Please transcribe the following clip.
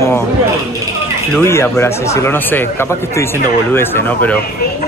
Fluida, por así decirlo, no sé, capaz que estoy diciendo boludeces, ¿no? Pero